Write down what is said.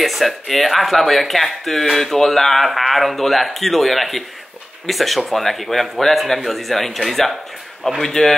Egészet. Általában olyan 2 dollár, 3 dollár kilója neki. Biztos sok van nekik, vagy nem tudom, lehet, hogy nem jó az íze, mert nincsen íze. Amúgy.